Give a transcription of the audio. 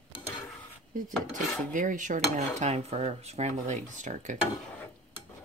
It takes a very short amount of time for a scrambled egg to start cooking.